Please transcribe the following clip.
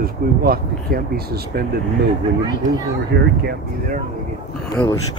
As we walk, it can't be suspended and move. When you move over here, it can't be there. And when you Well, there's